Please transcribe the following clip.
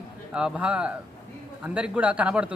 బాగా అందరికి కూడా కనబడుతుంది.